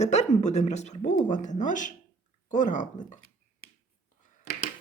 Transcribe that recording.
Тепер ми будемо розфарбовувати наш кораблик.